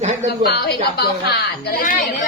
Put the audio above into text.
กระเป๋า เห็นกระเป๋าขาดก็เลย